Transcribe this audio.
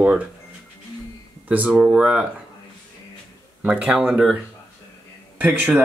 This is where we're at. My calendar. Picture that.